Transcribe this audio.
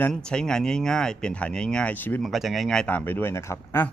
นั้นใช้งานง่ายๆ เปลี่ยนถ่ายง่ายๆ ชีวิตมันก็จะง่ายๆตามไปด้วยนะครับอ่ะ